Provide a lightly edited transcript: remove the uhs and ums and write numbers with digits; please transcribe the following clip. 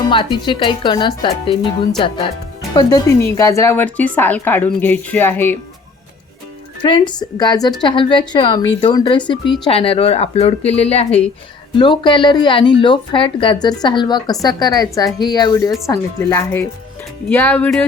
मातीचे काही कण असतात ते निघून जातात. पद्धतीने गाजरावरची साल काढून घ्यायची आहे. फ्रेंड्स, गाजरच्या हलव्याच्या मी दोन रेसिपी चॅनलवर अपलोड केलेल्या आहे. लो कॅलरी आणि लो फॅट गाजरचा हलवा कसा करायचा हे या व्हिडिओत सांगितलेलं आहे. या व्हिडिओ.